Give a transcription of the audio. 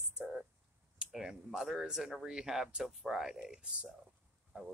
And mother is in a rehab till Friday, so I will.